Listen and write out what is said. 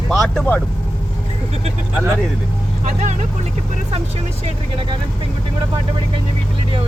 പാട്ട് പാടും നല്ല രീതിയിൽ. അതാണ് പുള്ളിക്കിപ്പോ ഒരു സംശയം നിശ്ചയിട്ടിരിക്കണം. കാരണം പെൺകുട്ടിയും കൂടെ പാട്ട് പാടി കഴിഞ്ഞാൽ വീട്ടിലിടിയാവും.